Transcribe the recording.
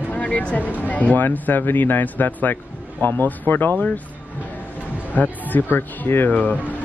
179. 179, so that's like almost $4. That's super cute.